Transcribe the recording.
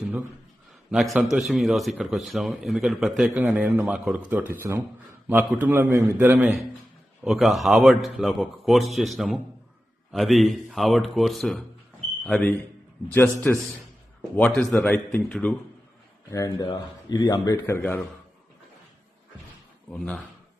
నాకు సంతోషం ఈరోజు ఇక్కడికి వచ్చినాము. ఎందుకంటే ప్రత్యేకంగా నేను మా కొడుకుతోటి ఇచ్చినాము. మా కుటుంబంలో మేము ఇద్దరమే ఒక హార్వర్డ్లో ఒక కోర్స్ చేసినాము. అది హార్వర్డ్ కోర్సు, అది justice, what is the right thing to do. And ఇది అంబేద్కర్ గారు ఉన్న.